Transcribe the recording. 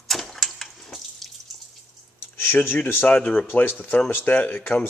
Should you decide to replace the thermostat, it comes